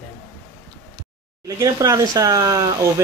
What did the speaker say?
Ilagay na po natin sa oven.